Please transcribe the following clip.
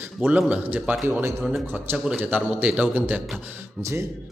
বললাম না যে পার্টি অনেক ধরনের খরচা করেছে, তার মধ্যে এটাও কিন্তু একটা যে।